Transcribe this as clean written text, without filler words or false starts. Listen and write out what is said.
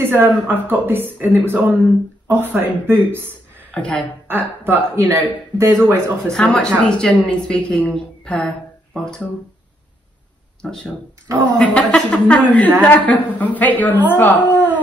Is I've got this and it was on offer in Boots. Okay. But you know, there's always offers. How much are these, generally speaking, per bottle? Not sure. Oh, I should have known that. No, I'll put you on the spot.